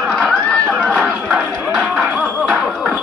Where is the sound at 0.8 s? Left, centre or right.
Centre.